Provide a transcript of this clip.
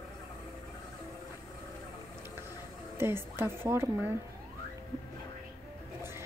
De esta forma.